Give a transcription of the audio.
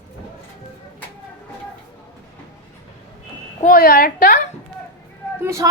কই আর একটা? তুমি।